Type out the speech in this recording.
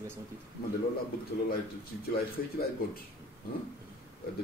Son titre. Man de loolu laa bëgg te loolu laay ci laay xëy, ci laay gont.